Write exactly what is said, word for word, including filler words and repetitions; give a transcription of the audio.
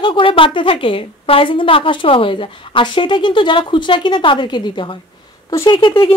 করে বাড়তে থাকে, প্রাইসিং কিন্তু আকাশ ছোঁয়া হয়ে যায়। আর সেটা কিন্তু যারা খুচরা কিনে তাদেরকে দিতে হয়। তো সেই ক্ষেত্রে।